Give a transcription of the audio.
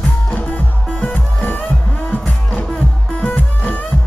(no speech)